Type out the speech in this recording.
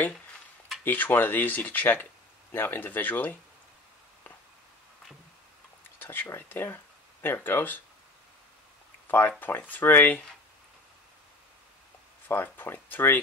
Each one of these you can check now individually. Touch it right there. There it goes. 5.3, 5.3.